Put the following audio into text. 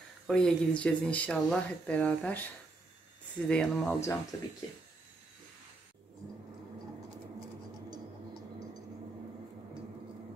Oraya gideceğiz inşallah hep beraber. Sizi de yanıma alacağım tabii ki.